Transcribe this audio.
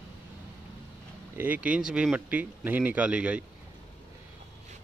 एक इंच भी मिट्टी नहीं निकाली गई।